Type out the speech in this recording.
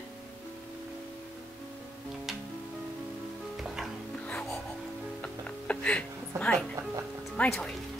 It's mine. It's my toy.